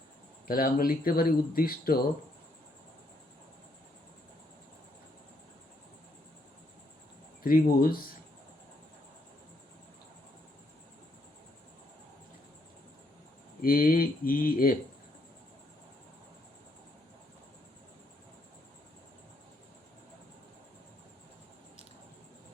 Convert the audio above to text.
তাহলে আমরা লিখতে পারি উদ্দিষ্ট ত্রিভুজ AEF।